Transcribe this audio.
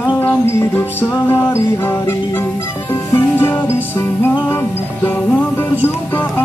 Dalam hidup sehari-hari, menjadi semangat dalam perjumpaan.